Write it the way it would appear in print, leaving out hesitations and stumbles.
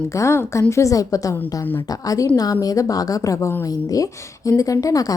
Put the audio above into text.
Confuse అయిపోతూ ఉంటాను అనమాట. అది నా మీద బాగా ప్రభావం అయింది. ఎందుకంటే నాకు.